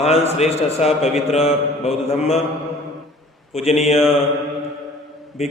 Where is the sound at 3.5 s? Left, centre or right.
Left.